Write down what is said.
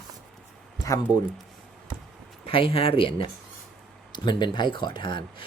ทำบุญ ไพ่5เหรียญเนี่ย มันเป็นไพ่ขอทาน